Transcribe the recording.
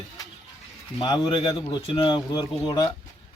మా ఊరే కాదు, ఇప్పుడు వచ్చిన ఇప్పుడు వరకు కూడా.